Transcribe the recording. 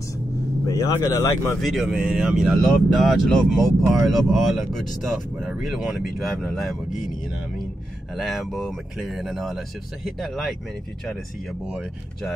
Man, y'all gotta like my video, man. I mean, I love Dodge, love Mopar, love all the good stuff, but I really want to be driving a Lamborghini, you know what I mean? A Lambo, McLaren, and all that shit. So hit that like, man, if you try to see your boy drive.